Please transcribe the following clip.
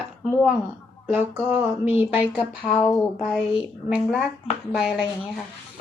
ม่วง แล้วก็มีใบกะเพราใบแมงลักใบอะไรอย่างเงี้ยค่ะ